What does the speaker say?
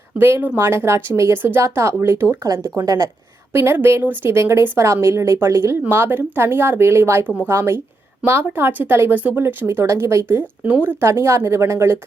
வேலூர் மாநகராட்சி மேயர் சுஜாதா உள்ளிட்டோர் கலந்து கொண்டனர். பின்னர் வேலூர் ஸ்ரீ வெங்கடேஸ்வரா மேல்நிலைப் பள்ளியில் மாபெரும் தனியார் வேலைவாய்ப்பு முகாமை மாவட்ட ஆட்சித்தலைவர் சுப்புலட்சுமி தொடங்கி வைத்து 100 தனியார் நிறுவனங்களுக்கு